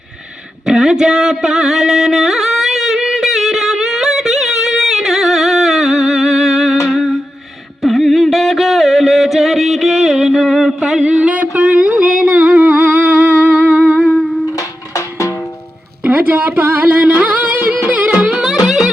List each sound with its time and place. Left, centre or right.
0.6 s music: centre
6.8 s humming: centre
7.8 s music: centre
10.8 s a sound: centre
11.0 s a sound: centre
14.5 s music: left
16.0 s music: right